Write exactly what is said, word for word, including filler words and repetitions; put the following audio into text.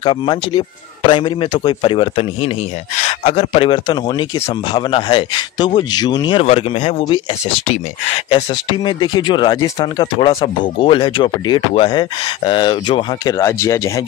का मान चलिए प्राइमरी में तो कोई परिवर्तन ही नहीं है। अगर परिवर्तन होने की संभावना है तो वो जूनियर वर्ग में है, वो भी S S T में। S S T में देखिए जो राजस्थान का थोड़ा सा भूगोल है जो अपडेट हुआ है, जो वहाँ के राज्य हैं।